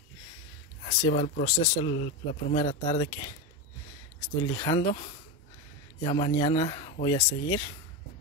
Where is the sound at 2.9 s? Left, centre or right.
Centre.